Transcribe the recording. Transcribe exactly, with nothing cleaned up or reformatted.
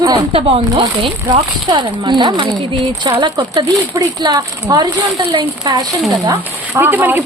ఎంత బాగుందో. Okay. Rock star అన్నమాట. మనకి ఇది చాలా కొత్తది. ఇప్పుడు ఇట్లా horizontal lines fashion కదా. విత్ మనకి.